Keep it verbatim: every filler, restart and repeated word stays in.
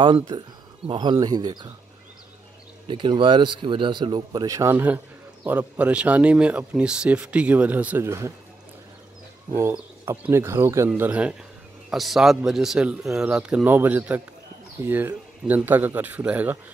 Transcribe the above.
शांत माहौल नहीं देखा, लेकिन वायरस की वजह से लोग परेशान हैं और अब परेशानी में अपनी सेफ्टी की वजह से जो है वो अपने घरों के अंदर हैं। आज सात बजे से रात के नौ बजे तक ये जनता का कर्फ्यू रहेगा।